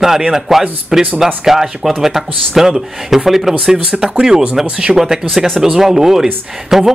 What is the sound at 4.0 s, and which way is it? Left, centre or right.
Speech, centre.